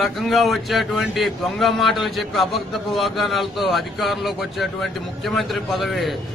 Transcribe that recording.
రకంగా వచ్చేటువంటి దొంగ మాటలు చెప్పి అబద్ధపు వాగ్దానాలతో అధికారంలోకి వచ్చేటువంటి ముఖ్యమంత్రి పదవి.